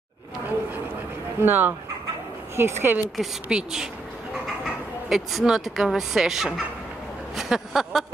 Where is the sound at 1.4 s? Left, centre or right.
Right.